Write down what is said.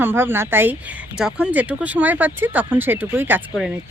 সম্ভব না, তাই যখন যেটুকু সময় পাচ্ছি তখন সেটুকুই কাজ করে নিচ্ছি।